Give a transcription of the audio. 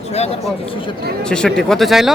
66। কত চাইলো?